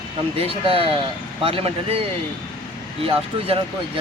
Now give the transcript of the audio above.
ನಮ್ಮ ದೇಶದ ಪಾರ್ಲಿಮೆಂಟಲ್ಲಿ ಈ ಅಷ್ಟು ಜನಕ್ಕೂ.